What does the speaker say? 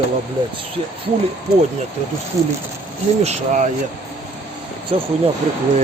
Блядь, все, фулі подняті, тут фулі не мішає. Ця хуйня приклеєна.